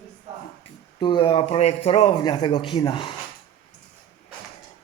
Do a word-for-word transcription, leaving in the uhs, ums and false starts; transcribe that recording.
Tu była projektorownia tego kina.